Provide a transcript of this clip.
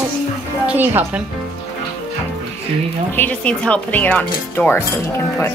Can you help him? He just needs help putting it on his door so he can put.